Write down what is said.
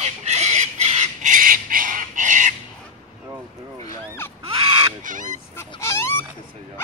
They're all young. They're boys. I can't tell if they're so young.